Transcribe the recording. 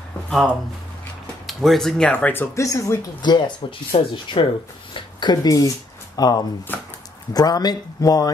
Where it's leaking out of, right? So if this is leaking gas, what she says is true, could be grommet line.